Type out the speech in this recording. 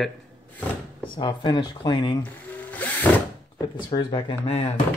So I finished cleaning. Put the screws back in. Man,